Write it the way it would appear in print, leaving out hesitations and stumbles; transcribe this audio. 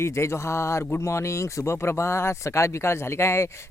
जय जोहार, good morning, शुभ प्रभात. सकाळ बिकाळ झाली काय?